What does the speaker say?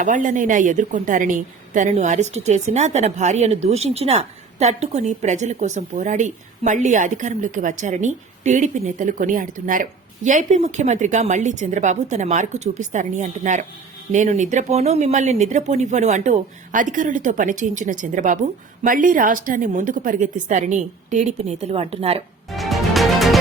సవాళ్లనైనా ఎదుర్కొంటారని, తనను అరెస్టు చేసినా తన భార్యను దూషించినా తట్టుకుని ప్రజల కోసం పోరాడి మళ్లీ అధికారంలోకి వచ్చారని టీడీపీ నేతలు కొనియాడుతున్నారు. ఏపీ ముఖ్యమంత్రిగా మళ్లీ చంద్రబాబు తన మార్కు చూపిస్తారని అంటున్నారు. నేను నిద్రపోను, మిమ్మల్ని నిద్రపోనివ్వను అంటూ అధికారులతో పనిచేయించిన చంద్రబాబు మళ్లీ రాష్ట్రాన్ని ముందుకు పరిగెత్తిస్తారని టీడీపీ నేతలు అంటున్నారు.